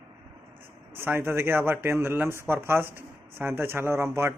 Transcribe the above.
সাঁইথিয়া থেকে আবার ট্রেন ধরলাম সুপারফাস্ট, সাঁইথিয়া ছাড়লো রামপুরহাট।